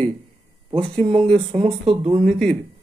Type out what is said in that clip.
পশ্চিমবঙ্গের সমস্ত দুর্নীতির।